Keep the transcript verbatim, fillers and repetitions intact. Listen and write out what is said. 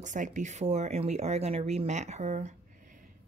Looks like before, and we are gonna remat her.